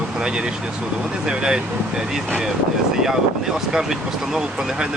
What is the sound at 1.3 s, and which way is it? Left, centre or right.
Speech, centre.